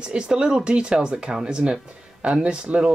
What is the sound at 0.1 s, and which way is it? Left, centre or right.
Speech, centre.